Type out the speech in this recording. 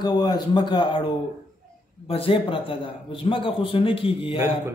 کوه، ځمکه اړو بځې پرته ده، ځمکه خو څه نه کېږي یار.